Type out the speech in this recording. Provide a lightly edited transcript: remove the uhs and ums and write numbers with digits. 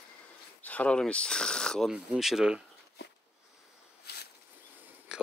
살얼음이 싹 언 홍시를.